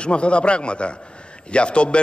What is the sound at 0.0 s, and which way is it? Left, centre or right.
A man's voice, left.